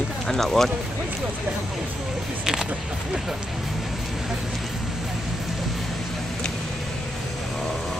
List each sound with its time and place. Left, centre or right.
0.3 s speech: centre